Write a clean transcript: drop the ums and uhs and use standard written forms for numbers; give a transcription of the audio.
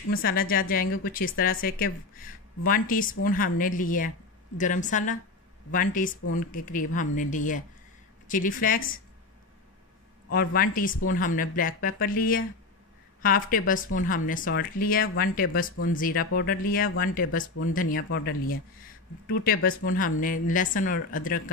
मसाला जात जाएंगे कुछ इस तरह से कि 1 टीस्पून हमने लिया है गरम मसाला, 1 टीस्पून के करीब हमने लिया है चिली फ्लेक्स और 1 टीस्पून हमने ब्लैक पेपर लिया है, half table spoon हमने सॉल्ट लिया है, 1 टेबल स्पून ज़ीरा पाउडर लिया है, 1 टेबल स्पून धनिया पाउडर लिया है, 2 टेबल स्पून हमने लहसुन और अदरक।